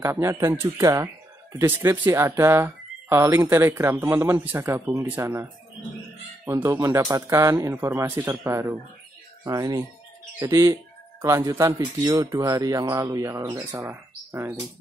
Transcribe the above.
Lengkapnya, dan juga di deskripsi ada link Telegram, teman-teman bisa gabung di sana untuk mendapatkan informasi terbaru. Nah ini, jadi kelanjutan video 2 hari yang lalu ya kalau nggak salah. Nah ini.